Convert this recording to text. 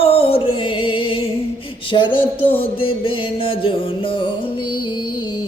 রে, সারা তো দেবে না জননী।